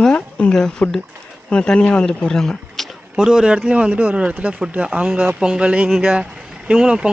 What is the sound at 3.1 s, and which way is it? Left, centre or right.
Speech, centre.